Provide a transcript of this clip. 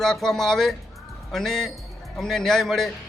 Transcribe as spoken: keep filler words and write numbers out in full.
રાખવામાં આવે અને અમને ન્યાય મળે.